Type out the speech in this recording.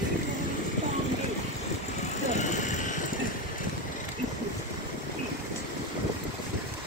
(no speech)